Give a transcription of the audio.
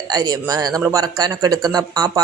അരി നമ്മൾ വറക്കാനൊക്കെ എടുക്കുന്ന ആ.